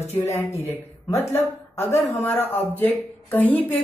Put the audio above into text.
Virtual and erect मतलब अगर हमारा ऑब्जेक्ट कहीं पे।